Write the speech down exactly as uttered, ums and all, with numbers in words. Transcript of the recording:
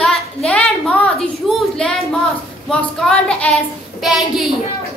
Land mass, the huge land mass was called as Pangaea.